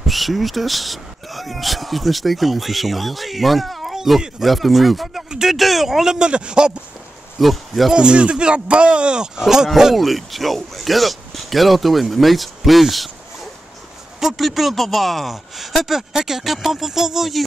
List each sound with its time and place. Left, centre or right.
0.0 s a man's voice: centre
7.3 s speech: centre
7.9 s speech: centre
9.9 s speech: centre